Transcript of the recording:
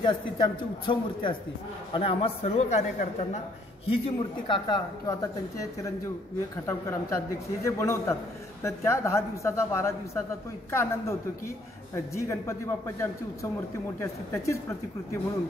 जी असते ती आमची उत्सव मूर्ती असते आणि आम्हा सर्व कार्यकर्त्यांना ही जी मूर्ती काका किंवा आता त्यांचे चिरंजीव विवेक खटावकर आमचे अध्यक्ष हे जे बनवतात, तर त्या 10 दिवसाचा 12 दिवसाचा तो इतका आनंद होतो की जी गणपती बाप्पाची आमची उत्सव मूर्ती मोठी असते त्याचीच प्रतिकृती म्हणून.